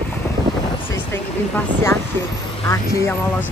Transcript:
Vocês têm que vir passear aqui. Aqui é uma loja.